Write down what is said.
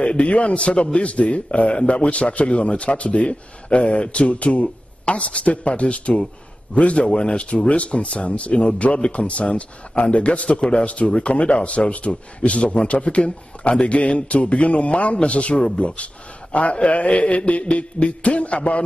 The UN set up this day, and that which actually is on a Saturday, to ask state parties to raise the awareness, to raise concerns, you know, drop the concerns, and get stakeholders to recommit ourselves to issues of human trafficking, and again, to begin to mount necessary roadblocks. The thing about